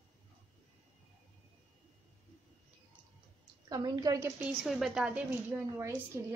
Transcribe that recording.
Comment करके please कोई बता दे video and voice clear.